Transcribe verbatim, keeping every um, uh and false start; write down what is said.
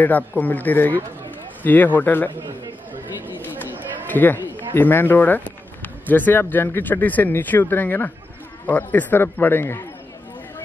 आपको मिलती रहेगी। ये होटल है, ठीक है, ये मेन रोड है। जैसे आप जानकी चट्टी से नीचे उतरेंगे ना और इस तरफ बढ़ेंगे।